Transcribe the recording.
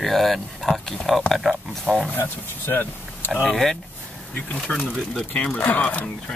And hockey. Oh, I dropped my phone. That's what you said. I did? You can turn the cameras off and try.